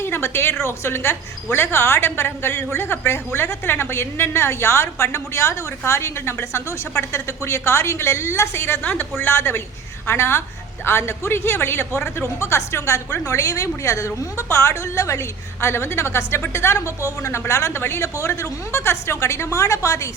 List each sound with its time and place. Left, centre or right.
0.0 s a woman's voice: left
13.2 s a woman's voice: left
15.6 s a woman's voice: left